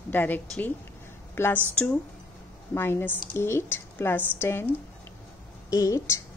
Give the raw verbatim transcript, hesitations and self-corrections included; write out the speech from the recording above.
directly, plus two, minus eight, plus ten, eight.